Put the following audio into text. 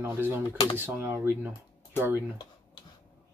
This is gonna be a crazy song. I already know. You already know.